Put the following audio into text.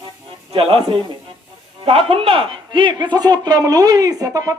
జలాశయమే కాకుండా ఈ విషసూత్రములు, ఈ శతపత్ర.